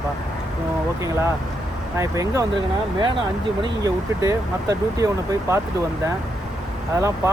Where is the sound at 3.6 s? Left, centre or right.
Centre.